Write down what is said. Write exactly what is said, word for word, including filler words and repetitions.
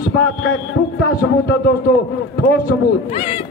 बात का एक पुख्ता सबूत है दोस्तों, ठोस सबूत।